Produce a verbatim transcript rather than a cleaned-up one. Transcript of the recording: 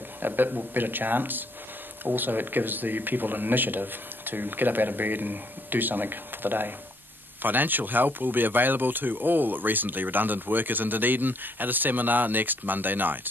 A bit more better chance. Also, it gives the people an initiative to get up out of bed and do something for the day. Financial help will be available to all recently redundant workers in Dunedin at a seminar next Monday night.